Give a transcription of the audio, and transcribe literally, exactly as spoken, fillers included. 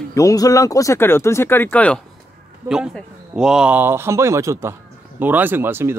용설란 꽃 색깔이 어떤 색깔일까요? 노란색. 와, 한 방에 맞췄다. 노란색 맞습니다.